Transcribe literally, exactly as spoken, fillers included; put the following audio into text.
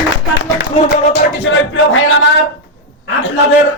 দুর্বলতার কিছু নয় প্রিয় ভাইয়ের আমার, আপনাদের।